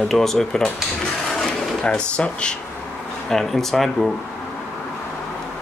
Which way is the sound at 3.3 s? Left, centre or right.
Centre.